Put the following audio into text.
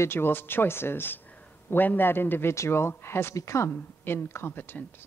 Individual's choices when that individual has become incompetent.